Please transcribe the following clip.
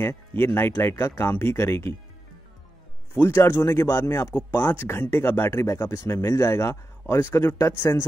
है, ये night light का काम भी करेगी। फुल चार्ज होने के बाद में आपको 5 घंटे का बैटरी बैकअप इसमें मिल जाएगा और इसका जो टच सेंसर